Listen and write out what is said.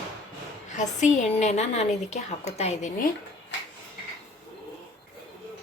ಹಸಿ ಎಣ್ಣೆನ ನಾನು ಇದಕ್ಕೆ ಹಾಕೋತಾ ಇದ್ದೀನಿ.